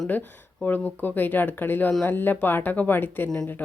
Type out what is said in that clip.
ഓള് ബുക്കൊക്കെ ആയിട്ട് അടുക്കളയിൽ വന്ന് നല്ല പാട്ടൊക്കെ പാടിത്തരുന്നുണ്ട് കേട്ടോ.